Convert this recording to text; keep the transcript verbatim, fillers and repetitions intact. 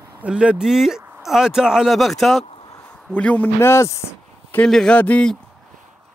الذي أتى على بغتة. واليوم الناس كاين اللي غادي.